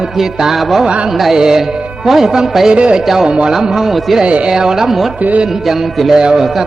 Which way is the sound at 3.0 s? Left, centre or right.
Centre.